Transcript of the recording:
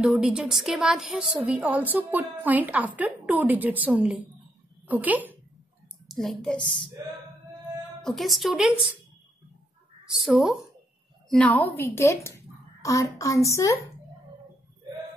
दो digits के बाद है, so we also put point after two digits only. Okay, like this. Okay students, so now we get our answer.